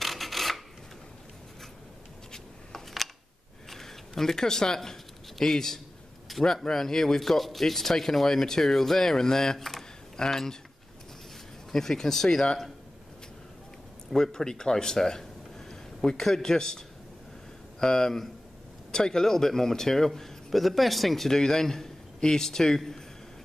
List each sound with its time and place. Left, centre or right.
0.0 s filing: centre
2.3 s a sound: centre
3.7 s speech: centre
11.7 s speech: centre
14.1 s a man's voice: centre
21.3 s speech: centre